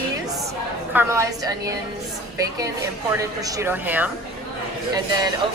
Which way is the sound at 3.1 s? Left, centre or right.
Centre.